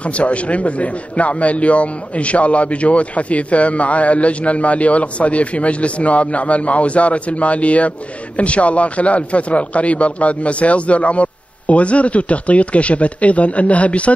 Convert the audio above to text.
25%. نعمل اليوم إن شاء الله بجهود حثيثة مع اللجنة المالية والاقتصادية في مجلس النواب، نعمل مع وزارة المالية، إن شاء الله خلال الفترة القريبة القادمة سيصدر الأمر. وزارة التخطيط كشفت أيضا أنها بصدد.